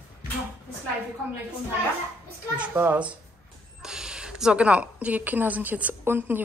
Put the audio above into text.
So, bis gleich, wir kommen gleich runter, ja? Viel Spaß. So, genau. Die Kinder sind jetzt unten. Die